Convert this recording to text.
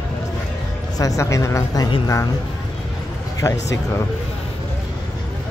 Sasakay na lang tayo ng tricycle.